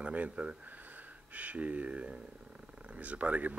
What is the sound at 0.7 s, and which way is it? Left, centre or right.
Speech, right.